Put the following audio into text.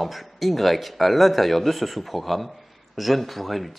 Y à l'intérieur de ce sous-programme, je ne pourrai l'utiliser.